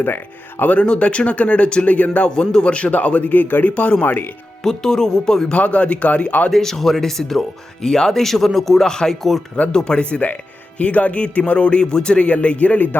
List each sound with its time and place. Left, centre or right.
0.6 s a man's voice: left
2.3 s a man's voice: centre
4.0 s speech: left
4.6 s speech: centre
5.5 s a man's voice: left
6.5 s speech: centre
9.7 s a man's voice: centre